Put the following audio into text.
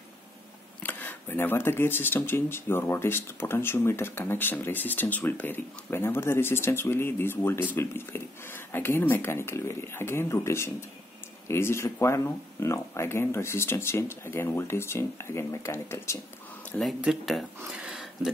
Whenever the gear system change, your potentiometer connection resistance will vary. Whenever the resistance vary, this voltage will be vary. Again mechanical vary, again rotation change. Is it required? No. No. Again resistance change, again voltage change, again mechanical change. Like that, the